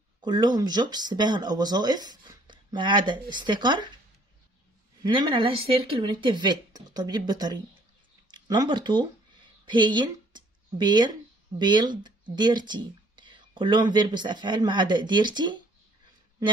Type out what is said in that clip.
كلهم jobs مهن أو وظائف ما عدا sticker. نعمل عليها circle ونكتب vet طبيب بيطري. Number 2، paint، burn، build، dirty، كلهم verbs أفعال ما عدا dirty.